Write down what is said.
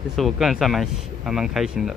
其实我个人是还蛮开心的。